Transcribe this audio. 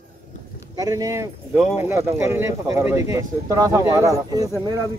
कर लें दो खत्म कर लें, पकड़ के देखें। इतना सा हमारा मेरा भी।